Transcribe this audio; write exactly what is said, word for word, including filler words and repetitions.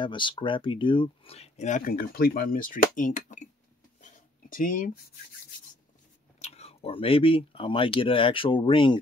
Have a Scrappy Doo, and I can complete my Mystery Incorporated team. Or maybe I might get an actual ring.